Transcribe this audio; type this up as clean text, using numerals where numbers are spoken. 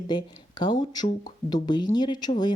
каучук, дубильні речовини.